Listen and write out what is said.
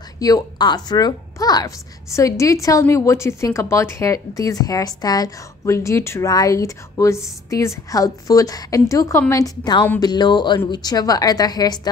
your Afropuffs. So do tell me what you think about this hairstyle. Will you try it? Was this helpful? And do comment down below on whichever other hairstyle.